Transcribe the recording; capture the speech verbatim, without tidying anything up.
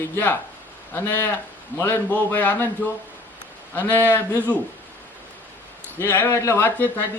ગયા અને મળીને બહુ ભાઈ આનંદ થયો. અને બીજું જે આવ્યા એટલે વાતચીત થતી.